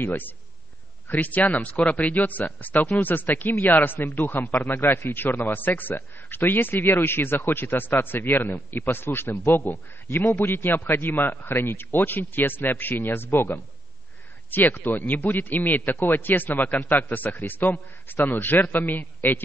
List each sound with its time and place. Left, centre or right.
0.0 s a man's voice: left